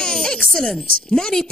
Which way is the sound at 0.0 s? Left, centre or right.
Left.